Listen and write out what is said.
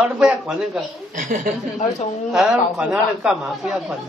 不要管那个儿童，还要管他那干嘛？不要管。